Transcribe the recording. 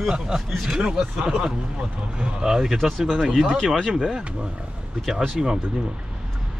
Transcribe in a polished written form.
일 시켜놓고 갔어. 한 5분만 더 하고 와. 아, 괜찮습니다, 사장님. 이 느낌 아시면 돼. 뭐, 느낌 아시기만 하면 되지 뭐.